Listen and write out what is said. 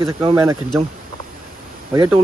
के चक्कर में मैं ना खिंच जाऊँ। भैया टोल।